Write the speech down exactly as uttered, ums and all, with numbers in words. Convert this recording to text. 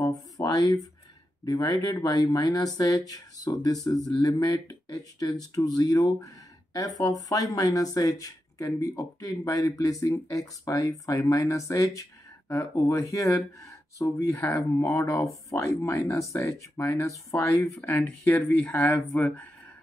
Of five divided by minus h. So this is limit h tends to zero. F of five minus h can be obtained by replacing x by five minus h uh, over here. So we have mod of five minus h minus five, and here we have uh,